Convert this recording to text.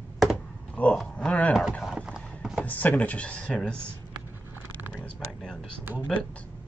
Oh, all right, archive. Second Series. Bring this back down just a little bit.